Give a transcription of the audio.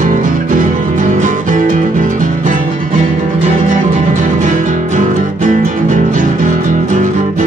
(no speech)